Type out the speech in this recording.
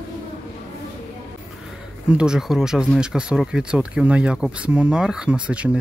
Дуже хороша знижка 40% на Якобс Монарх, насичений.